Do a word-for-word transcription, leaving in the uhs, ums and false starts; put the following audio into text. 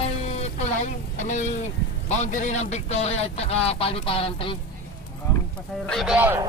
May tulay sa may boundary ng Victoria at saka Paliparan three. Maraming pasahero.